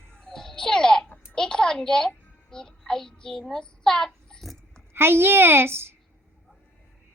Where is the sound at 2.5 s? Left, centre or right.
Centre.